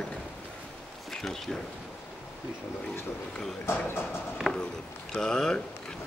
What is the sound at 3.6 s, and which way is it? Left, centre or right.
Speech, left.